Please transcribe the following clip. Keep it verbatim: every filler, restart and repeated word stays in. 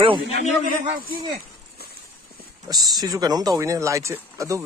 ꯑꯁ ꯁꯤꯁꯨ ꯀꯩꯅꯣꯝ ꯇꯧꯋꯤꯅꯦ ꯂꯥꯏꯠꯁꯦ ꯑꯗꯨ꯫